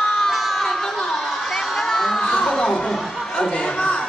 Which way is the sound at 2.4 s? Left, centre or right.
Centre.